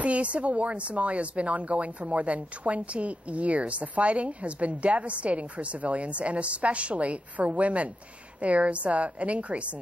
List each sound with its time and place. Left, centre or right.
0.0 s a woman's voice: right